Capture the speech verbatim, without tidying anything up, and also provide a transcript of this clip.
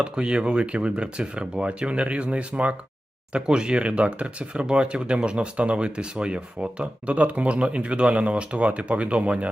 Є великий вибір циферблатів на різний смак. Також є редактор циферблатів, де можна встановити своє фото. В додатку можна індивідуально налаштувати повідомлення.